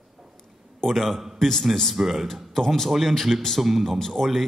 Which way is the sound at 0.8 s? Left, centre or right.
Centre.